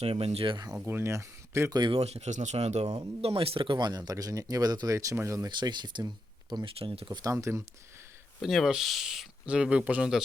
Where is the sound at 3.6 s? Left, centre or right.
Right.